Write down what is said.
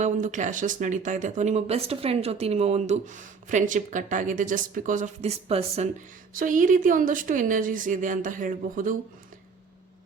ಒಂದು ಕ್ಲ್ಯಾಶಸ್ ನಡೀತಾ ಇದೆ, ಅಥವಾ ನಿಮ್ಮ ಬೆಸ್ಟ್ ಫ್ರೆಂಡ್ ಜೊತೆ ನಿಮ್ಮ ಒಂದು ಫ್ರೆಂಡ್ಶಿಪ್ ಕಟ್ ಆಗಿದೆ just because of this person. So ಈ ರೀತಿ ಒಂದಷ್ಟು ಎನರ್ಜೀಸ್ ಇದೆ ಅಂತ ಹೇಳಬಹುದು.